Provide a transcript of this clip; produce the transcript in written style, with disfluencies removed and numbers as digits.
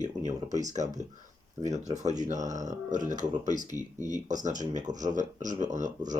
Unia Europejska, aby wino, które wchodzi na rynek europejski i oznaczeniem jako różowe, żeby ono różowe.